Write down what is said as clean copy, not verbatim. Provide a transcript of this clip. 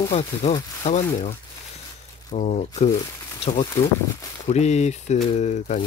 것 같아서 사봤네요. 저것도 구리스가.